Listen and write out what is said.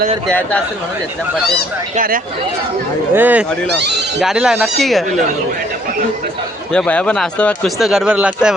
जर द्यायचं असेल म्हणून घेतलं पटेल का रे? ए, गाडीला नक्की का? ये भया पण असतो, कुछ तो गडबड लागताय.